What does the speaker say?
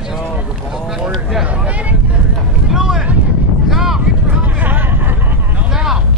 Do it! Now, get your helmet! Now!